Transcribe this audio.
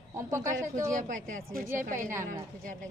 ওম প্রকাশ খুঁজিয়া পাইতে আছি। খুঁজিয়াই পাই না আমরা।